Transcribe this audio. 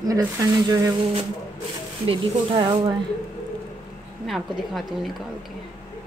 मेरे हस्बैंड ने जो है वो बेबी को उठाया हुआ है, मैं आपको दिखाती हूँ निकाल के।